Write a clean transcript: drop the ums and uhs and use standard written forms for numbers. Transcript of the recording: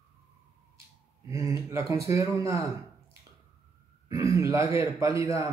La considero una lager pálida.